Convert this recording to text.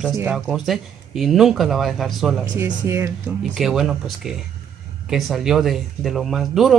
Ha estado con usted y nunca la va a dejar sola, ¿verdad? Sí, es cierto. Y qué bueno pues que salió de lo más duro.